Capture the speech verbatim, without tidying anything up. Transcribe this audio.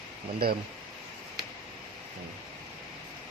เหมือนเดิม